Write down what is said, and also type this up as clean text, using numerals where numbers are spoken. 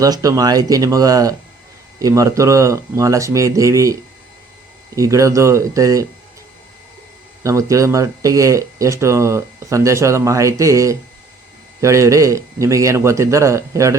ಆದಷ್ಟು ಮಾಹಿತಿ ನಿಮಗೆ ಈ ಮರ್ತೂರು ಮಹಾಲಕ್ಷ್ಮೀ ದೇವಿ ಈ ಗಿಡದ್ದು ಇತ್ಯಾದಿ ನಮಗೆ ತಿಳಿದ ಮಟ್ಟಿಗೆ ಎಷ್ಟು ಸಂದೇಶವಾದ ಮಾಹಿತಿ ಹೇಳಿವ್ರಿ. ನಿಮಗೇನು ಗೊತ್ತಿದ್ದರೆ ಹೇಳ್ರಿ.